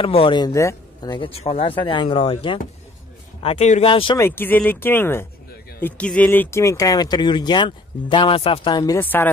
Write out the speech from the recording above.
Bor endi. Mana aka, chiqonlar sal yangiroq ekan. Aka, yurgani shumi? 252 mingmi? 252 ming kilometr yurgan Damas avtomobili sari.